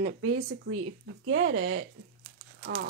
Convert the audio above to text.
Basically, if you get it,